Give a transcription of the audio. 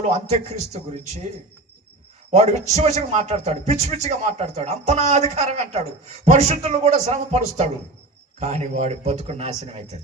అంత్యక్రీస్తు గురించి వాడు పిచ్చి మాట్లాడతాడు, పిచ్చి పిచ్చిగా మాట్లాడతాడు, అంత నా అధికారం అంటాడు, పరిశుద్ధులు కూడా శ్రమపరుస్తాడు. కానీ వాడి బతుకు నాశనం అవుతుంది.